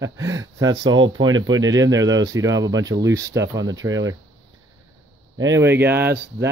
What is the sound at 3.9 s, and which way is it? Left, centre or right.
Speech, right.